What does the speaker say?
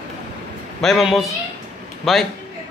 Bye momos, bye.